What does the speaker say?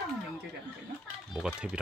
연결이 안 되나? 뭐가 탭이라.